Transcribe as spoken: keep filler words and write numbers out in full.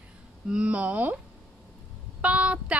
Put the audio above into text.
Mon pantalon.